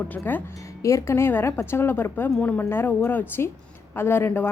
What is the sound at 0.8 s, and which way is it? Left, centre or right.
A woman's voice, left.